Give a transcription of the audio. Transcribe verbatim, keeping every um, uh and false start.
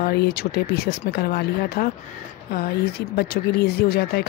और ये छोटे पीसेस में करवा लिया था। इजी बच्चों के लिए इजी हो जाता है।